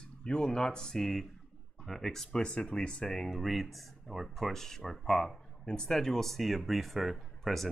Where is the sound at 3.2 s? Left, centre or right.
Centre.